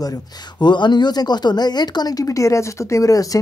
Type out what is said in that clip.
गऱ्यौँ हो। अनि यो चाहिँ कस्तो भन्दा at connectivity area जस्तो, त्यही भएर।